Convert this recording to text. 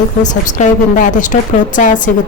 ಸಬ್ಸ್ಕ್ರೈಬಿಂದ ಅದೆಷ್ಟೋ ಪ್ರೋತ್ಸಾಹ ಸಿಗುತ್ತೆ.